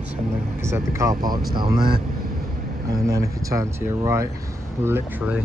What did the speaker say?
And then, like I said, the car park's down there. And then if you turn to your right, literally